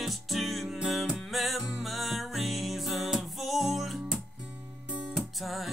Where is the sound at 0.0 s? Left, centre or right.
Centre.